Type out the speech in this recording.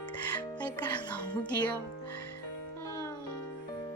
발가락 너무 귀여워.